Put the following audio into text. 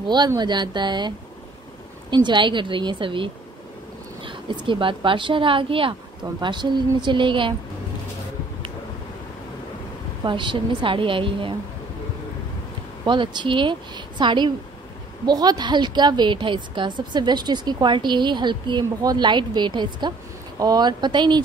बहुत मज़ा आता है, एंजॉय कर रही हैं सभी। इसके बाद पार्सल आ गया तो हम पार्सल लेने चले गए। पार्सल में साड़ी आई है, बहुत अच्छी है साड़ी, बहुत हल्का वेट है इसका। सबसे बेस्ट इसकी क्वालिटी यही, हल्की है, बहुत लाइट वेट है इसका और पता ही नहीं।